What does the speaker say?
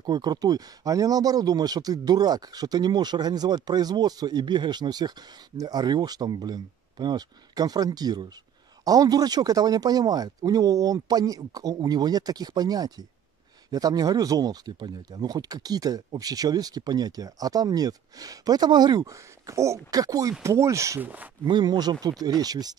Такой крутой. Они наоборот думают, что ты дурак, что ты не можешь организовать производство и бегаешь на всех, орешь там, блин, понимаешь, конфронтируешь. А он, дурачок, этого не понимает. У него нет таких понятий. Я там не говорю зоновские понятия, ну хоть какие-то общечеловеческие понятия, а там нет. Поэтому я говорю, о какой Польше мы можем тут речь вести?